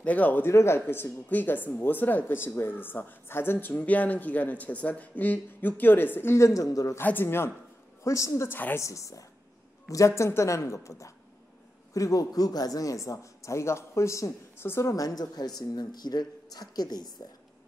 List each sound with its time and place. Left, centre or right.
0.0 s speech: centre
0.5 s speech: left
7.0 s speech: left
8.0 s a man's voice: left
8.5 s speech: left
8.7 s a man's voice: left
14.9 s a woman's voice: left